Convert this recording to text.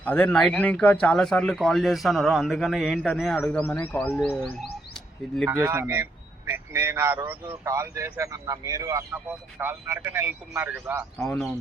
అదే నైట్ ఇంకా చాలా సార్లు కాల్ చేస్తున్నారు, అందుకనే ఏంటని అడుగుదామని కాల్ లిఫ్ట్ చేసిన. నేను ఆ రోజు కాల్ చేశానన్న, మీరు అన్న కోసం కాల్ నడకని వెళ్తున్నారు కదా. అవునవును.